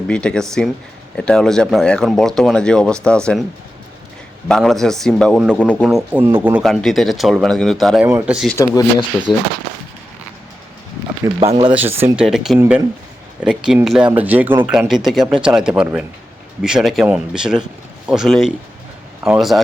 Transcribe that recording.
বিটেকের সিম। এটা হলো যে আপনার এখন বর্তমানে যে অবস্থা আছেন, বাংলাদেশের সিম বা অন্য কোনো কান্ট্রিতে এটা চলবে না, কিন্তু তারা এমন একটা সিস্টেম করে নিয়ে আসতেছে, আপনি বাংলাদেশের সিমটা এটা কিনবেন, এটা কিনলে আমরা যে কোনো কান্ট্রি থেকে আপনি চালাইতে পারবেন। বিষয়টা কেমন? বিষয়টা আসলেই আমার কাছে।